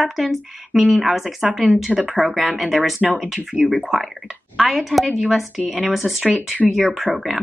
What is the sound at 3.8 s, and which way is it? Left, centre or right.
Speech, centre.